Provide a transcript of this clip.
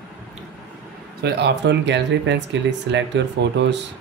So after on gallery panes, click select your photos.